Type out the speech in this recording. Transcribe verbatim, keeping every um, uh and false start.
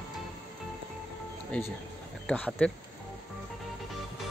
এই যে একটা হাতের।